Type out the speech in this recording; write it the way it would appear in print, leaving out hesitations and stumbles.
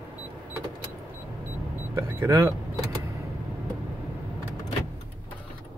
Back it up.